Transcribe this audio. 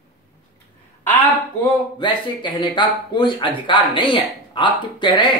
आपको वैसे कहने का कोई अधिकार नहीं है। आप तो कह रहे हैं।